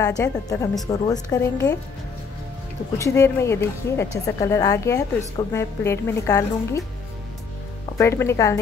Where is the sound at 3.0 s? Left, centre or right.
Centre.